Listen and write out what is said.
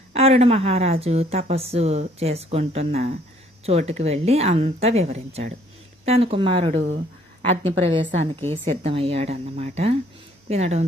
అరుణ మహారాజు తపస్సు చేసుకుంటున్న చోటుకి వెళ్ళి అంతా వివరించాడు. తన కుమారుడు అగ్నిప్రవేశానికి సిద్ధమయ్యాడన్నమాట. వినడం.